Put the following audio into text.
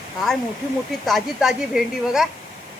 काय मोठी मोठी ताजी ताजी भेंडी बघा.